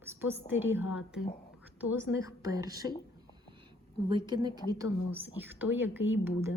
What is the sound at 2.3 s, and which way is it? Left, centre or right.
Speech, centre.